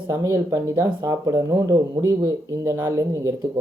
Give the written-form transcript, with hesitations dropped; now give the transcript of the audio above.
சமையல் பண்ணி தான் சாப்பிடணுன்ற ஒரு முடிவு இந்த நாள்லேருந்து நீங்கள் எடுத்துக்கோ.